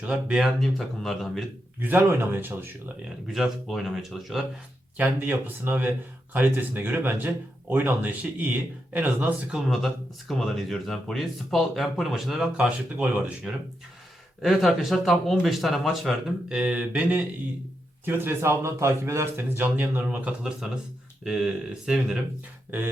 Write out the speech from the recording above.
Beğendiğim takımlardan biri. Güzel oynamaya çalışıyorlar yani. Güzel futbol oynamaya çalışıyorlar. Kendi yapısına ve kalitesine göre bence oyun anlayışı iyi. En azından sıkılmadan izliyoruz Empoli'yi. Spal Empoli maçında ben karşılıklı gol var düşünüyorum. Evet arkadaşlar, tam 15 tane maç verdim. Beni Twitter hesabımdan takip ederseniz, canlı yayınlarıma katılırsanız sevinirim.